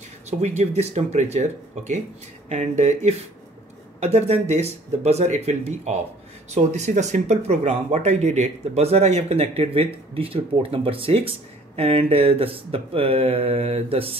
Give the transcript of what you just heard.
So we give this temperature, okay, and if other than this, the buzzer, it will be off. So this is a simple program. What I did it, the buzzer I have connected with digital port number 6, and the